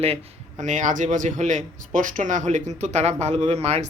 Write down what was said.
মানে আজে বাজে হলে, স্পষ্ট না হলে কিন্তু তারা ভালোভাবে মার্কস।